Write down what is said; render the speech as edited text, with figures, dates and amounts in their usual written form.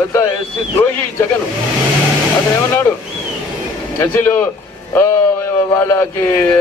పెద్ద ఎస్సీ ద్రోహి జగన్. అతను ఏమన్నాడు, ఎస్సీలు వాళ్ళకి